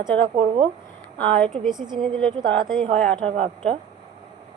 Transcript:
নাড়াচাড়া করবো। আর একটু বেশি চিনি দিলে একটু তাড়াতাড়ি হয় আঠার ভাবটা।